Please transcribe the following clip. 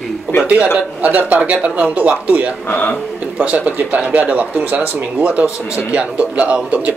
Oh, berarti ada target untuk waktu ya. Proses penciptaannya ada waktu misalnya seminggu atau sekian untuk.